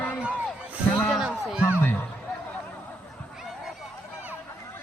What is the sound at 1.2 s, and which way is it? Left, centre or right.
Music, centre.